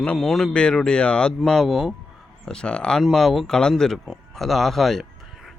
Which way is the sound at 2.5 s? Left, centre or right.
Centre.